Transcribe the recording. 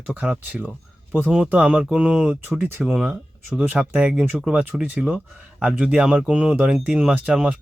এত খারাপ ছিল। প্রথমত আমার কোনো ছুটি ছিল না, শুধু সপ্তাহে একদিন শুক্রবার ছুটি ছিল। আর যদি আমার কোনো ধরেন 3 মাস 4 মাস।